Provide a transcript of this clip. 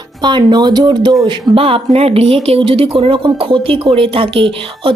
বা নজর দোষ বা আপনার গৃহে কেউ যদি কোনো রকম ক্ষতি করে থাকে।